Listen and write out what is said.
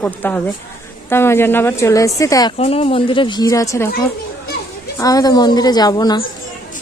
করতে হবে। তো আমি ওই জন্য আবার চলে এসেছি। তো এখনও মন্দিরে ভিড় আছে দেখো, আমি তো মন্দিরে যাব না।